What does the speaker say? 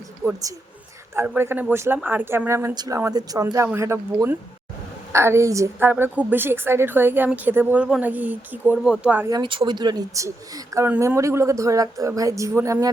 করছি। তারপর এখানে বসলাম, আর ক্যামেরাম্যান ছিল আমাদের চন্দ্রা, আমার একটা বোন। আর এই যে তারপরে খুব বেশি এক্সাইটেড হয়ে গিয়ে আমি খেতে বলবো নাকি কী করবো, তো আগে আমি ছবি তুলে নিচ্ছি, কারণ মেমোরিগুলোকে ধরে রাখতে হবে ভাই, জীবনে আমি আর।